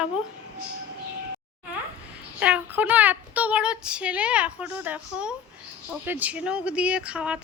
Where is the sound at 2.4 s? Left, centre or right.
Centre.